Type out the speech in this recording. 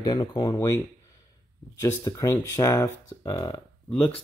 Identical in weight, just the crankshaft looks